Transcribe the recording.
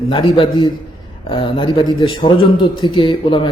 নারীবাদীদের ষড়যন্ত্র থেকে ওলামা।